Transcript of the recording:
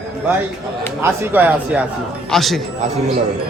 ভাই 80 কয়, 80 80। 80। 80 মনে হবে।